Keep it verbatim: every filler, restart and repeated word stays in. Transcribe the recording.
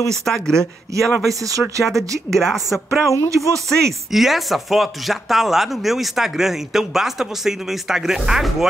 Instagram e ela vai ser sorteada de graça pra um de vocês. E essa foto já tá lá no meu Instagram, então basta você ir no meu Instagram agora.